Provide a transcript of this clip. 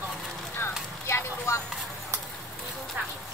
กี่อันหนึ่งรวม มีคุณสั่ง